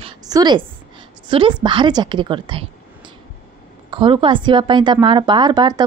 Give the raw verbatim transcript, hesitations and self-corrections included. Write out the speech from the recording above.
ସୁରେଶ ସୁରେଶ ବାହାରେ ଚାକିରି କରୁଥାଏ। ଘରକୁ ଆସିବା ପାଇଁ ତା ମାଆର ବାର ବାର।